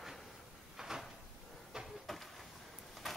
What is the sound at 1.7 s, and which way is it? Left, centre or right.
Train, centre.